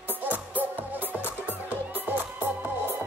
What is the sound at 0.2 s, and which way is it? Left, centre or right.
Music, right.